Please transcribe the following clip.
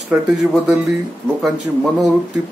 Strategy बदलली, लोकांची मनोवृत्ती.